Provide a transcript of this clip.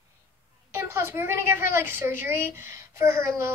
And plus, we were going to give her, like, surgery for her little